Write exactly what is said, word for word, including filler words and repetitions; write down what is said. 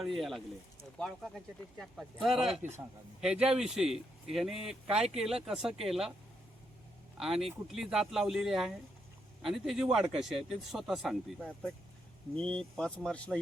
यायला लागले. तर ह्याच्याविषयी ह्याने काय केलं, कसं केलं आणि कुठली जात लावलेली आहे आणि त्याची वाढ कशी आहे ते स्वतः सांगतील. आता मी पाच मार्चला.